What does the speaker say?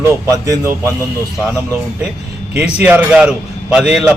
18వ 19వ స్థానంలో ఉంటే కేసీఆర్ గారు 10 ఏళ్ల.